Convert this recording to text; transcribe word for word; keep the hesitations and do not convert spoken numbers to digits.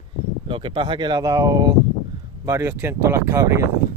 Lo que pasa es que le ha dado varios tientos a las cabras.